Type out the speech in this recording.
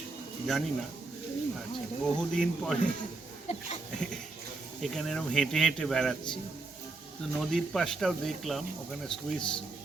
জানি না। আচ্ছা, বহুদিন পরে এখানে এরকম হেঁটে হেঁটে বেড়াচ্ছি। তো নদীর পাশটাও দেখলাম, ওখানে সুইস।